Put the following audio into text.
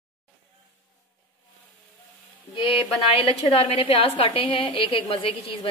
ये बनाए लच्छेदार मैंने प्याज काटे हैं, एक एक मज़े की चीज़।